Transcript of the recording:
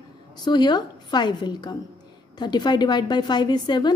So here 5 will come. 35 divided by 5 is 7.